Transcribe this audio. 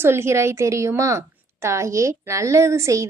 சொல்கிறாய் தெரியுமா? தாயே, நல்லது செய்த.